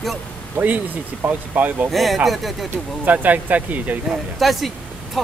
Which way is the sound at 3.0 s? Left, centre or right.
Right.